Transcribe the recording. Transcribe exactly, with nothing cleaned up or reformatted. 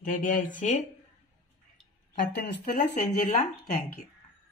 Ready ஆயிடுச்சு. பத்து நிமிஷத்தில் செஞ்சிடலாம். Thank you.